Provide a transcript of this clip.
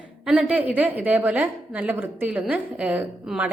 എന്നിട്ട് ഇത് ഇതേപോലെ നല്ല വൃത്തിയിലൊന്ന്